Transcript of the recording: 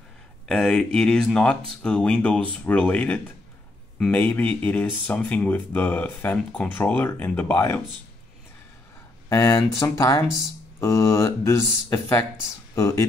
It is not Windows related. Maybe it is something with the fan controller in the BIOS. And sometimes this affects it.